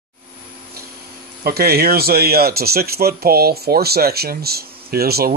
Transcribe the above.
Okay, here's it's a 6-foot pole, 4 sections. Here's a